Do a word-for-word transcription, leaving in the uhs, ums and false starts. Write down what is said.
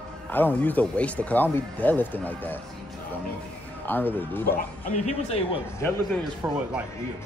I don't use the weights though, cause I don't be deadlifting like that. You feel me? I don't really do that. I, I mean, people say what deadlifting is for what, like.